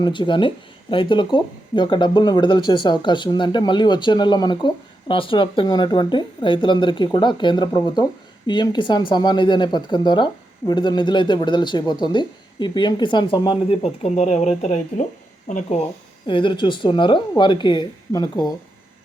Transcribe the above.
నుంచి కానీ రైతులకు ఈ యొక్క డబ్బులను విడుదల చేసే అవకాశం ఉంది. అంటే మళ్ళీ వచ్చే నెలలో మనకు రాష్ట్ర వ్యాప్తంగా ఉన్నటువంటి రైతులందరికీ కూడా కేంద్ర ప్రభుత్వం పిఎం కిసాన్ సమ్మాన్ నిధి అనే పథకం ద్వారా నిధులు అయితే విడుదల చేయబోతుంది. ఈ పిఎం కిసాన్ సమ్మాన్ నిధి పథకం ద్వారా ఎవరైతే రైతులు మనకు ఎదురు చూస్తున్నారో వారికి మనకు.